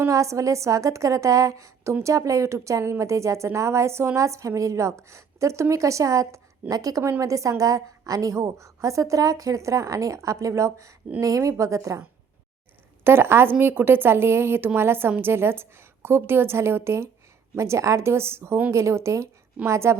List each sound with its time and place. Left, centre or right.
0.1 s a woman's voice: right
13.1 s a woman's voice: right